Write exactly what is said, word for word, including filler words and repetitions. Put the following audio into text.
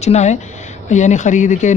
बेचना है, यानी ख़रीद के।